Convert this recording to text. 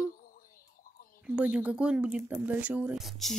Пойдем, какой он будет там дальше уровень?